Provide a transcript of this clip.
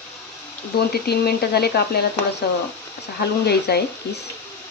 2 ते 3 मिनटं झाले का आपल्याला थोडंसं असं हलवून घ्यायचं आहे पीस.